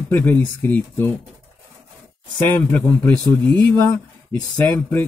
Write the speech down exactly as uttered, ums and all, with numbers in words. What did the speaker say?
Per iscritto, sempre compreso di I V A e sempre.